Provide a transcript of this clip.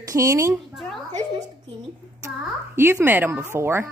Kenny. Who's Mr. Kenny? You've met him before.